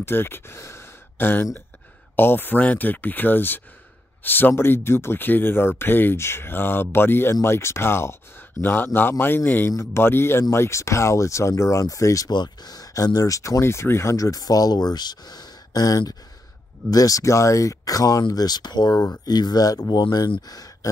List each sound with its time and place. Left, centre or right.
0.0 s speech: left
12.3 s speech: left
20.4 s speech: left